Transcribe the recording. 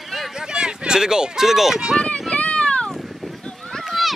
To the goal, to the goal. Put it down!